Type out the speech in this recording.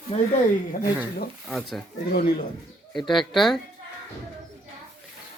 না, এটা এইখানে ছিল। আচ্ছা। এগুলো নিল। এটা একটা।